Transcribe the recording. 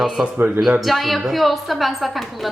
Hassas bölgeler dışında. Can yakıyor olsa ben zaten kullanırım.